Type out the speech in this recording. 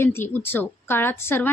जयंती उत्सव काळात सर्वांनी.